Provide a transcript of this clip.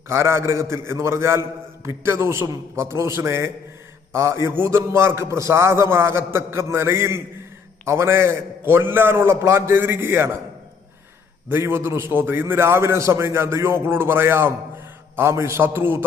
കാരാഗ്രഹത്തിൽ എന്ന് പറഞ്ഞാൽ പിറ്റേ ദിവസം പത്രോസിനെ യഹൂദന്മാർക്ക് പ്രസാദമാകത്തക്ക നിലയിൽ അവനെ കൊല്ലാനുള്ള പ്ലാൻ ചെയ്തിരിക്കുകയാണ്. ദൈവത്തിന് സ്തോത്രം. ഇന്ന് രാവിലെ സമയം ഞാൻ ദൈവമക്കളോട് പറയാം, ആമേൻ, ശത്രു.